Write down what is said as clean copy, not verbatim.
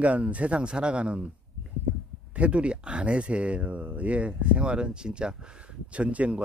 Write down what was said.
인간 세상 살아가는 테두리 안에서의 생활은 진짜 전쟁과.